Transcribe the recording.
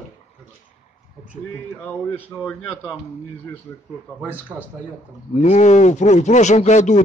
Короче. Вообще, А у Вечного огня там неизвестно кто там. Войска стоят там. Ну, в прошлом году.